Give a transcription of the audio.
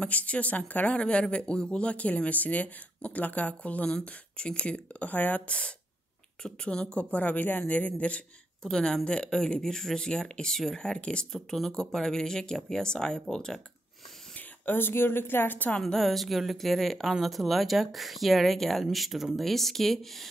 İstiyorsan karar ver ve uygula kelimesini mutlaka kullanın. Çünkü hayat tuttuğunu koparabilenlerindir. Bu dönemde öyle bir rüzgar esiyor. Herkes tuttuğunu koparabilecek yapıya sahip olacak. Özgürlükler, tam da özgürlükleri anlatılacak yere gelmiş durumdayız ki.